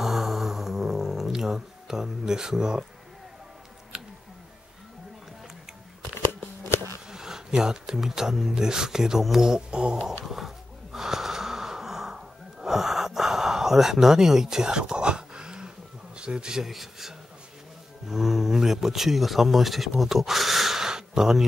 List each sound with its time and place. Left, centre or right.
0.0 s a sound: centre
7.1 s speech: centre
10.2 s wheeze: centre; by 15.7 s right
16.2 s speech: centre
16.6 s speech: centre